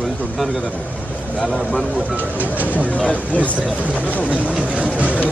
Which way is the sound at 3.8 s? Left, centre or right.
Right.